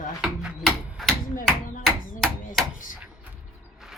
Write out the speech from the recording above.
Bizim ev olana kadar sizin ev eskidir.